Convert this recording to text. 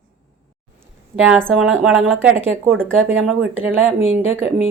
രാസവളങ്ങളൊക്കെ ഇടയ്ക്കൊക്കെ കൊടുക്കുക. പിന്നെ നമ്മുടെ വീട്ടിലുള്ള മീൻ.